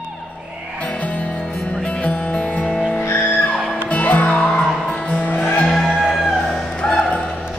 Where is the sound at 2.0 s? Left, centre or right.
Left.